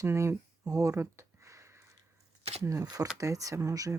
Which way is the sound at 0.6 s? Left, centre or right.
Right.